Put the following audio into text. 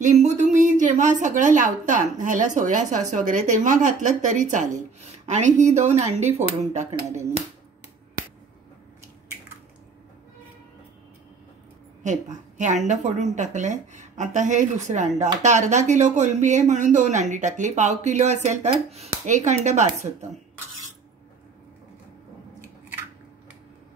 लिंबू तुम्ही जेव्हा सगळं लावता ह्याला सोया सॉस वगैरे तेव्हा घातलं तरी चालेल. आणि ही 2 अंडी फोडून टाकणार आहे मी. हे पहा, हे अंड फोडून टाकले. आता हे दुसरं अंड. आता अर्धा किलो कोलंबी आहे म्हणून 2 अंडी टाकली, पाव किलो असेल तर 1 अंड बास होतं.